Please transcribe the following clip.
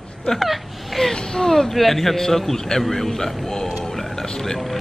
Oh, bless And he had circles everywhere. It was like, whoa, like, that's lit.